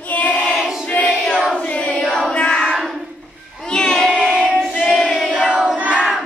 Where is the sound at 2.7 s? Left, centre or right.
Centre.